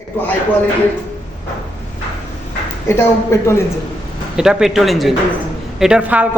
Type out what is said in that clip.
একটু হাই কোয়ালিটির, এটাও পেট্রোল ইঞ্জিন। এটা পেট্রোল ইঞ্জিন। এটার ফাল।